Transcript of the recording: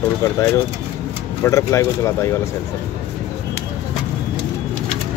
Control करता है, जो बटरफ्लाई को चलाता है ये वाला सेंसर।